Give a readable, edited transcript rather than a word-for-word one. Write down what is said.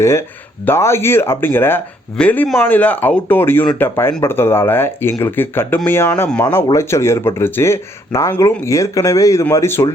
தாகீர் அப்படிங்கிற வெளிமாநில அவுட்டோர் யூனிட்டை பயன்படுத்துறதால எங்களுக்கு கடுமையான மன உளைச்சல் ஏற்பட்டுருச்சு. நாங்களும் ஏற்கனவே இது மாதிரி சொல்லி.